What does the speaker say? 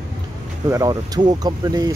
We got all the tool companies.